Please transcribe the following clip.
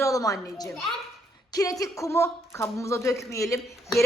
Anneciğim. Kinetik kumu kabımıza dökmeyelim. Yere.